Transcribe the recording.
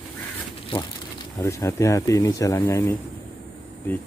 Wah, harus hati-hati ini jalannya ini.